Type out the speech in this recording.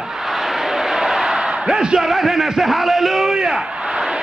Raise your right hand and say hallelujah.